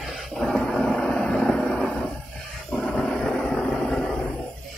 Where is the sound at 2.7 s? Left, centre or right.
Centre.